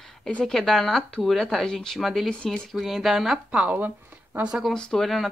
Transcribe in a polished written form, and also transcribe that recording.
Esse aqui é da Natura, tá, gente? Uma delicinha. Esse aqui eu ganhei da Ana Paula, nossa consultora.